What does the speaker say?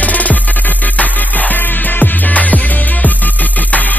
(no speech)